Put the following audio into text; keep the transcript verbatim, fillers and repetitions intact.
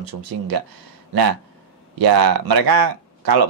Konsumsi enggak. Nah, ya mereka kalau.